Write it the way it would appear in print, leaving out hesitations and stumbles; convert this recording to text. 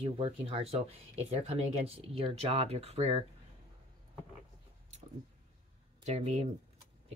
You working hard. So if they're coming against your job, your career, they're going to be